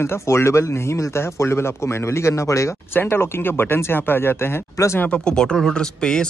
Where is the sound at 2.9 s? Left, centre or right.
Left.